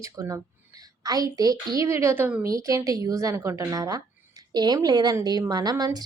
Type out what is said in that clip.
అయితే ఈ వీడియోతో మీకేంటి యూజ్ అనుకుంటున్నారా? ఏం లేదండి, మన మంచి.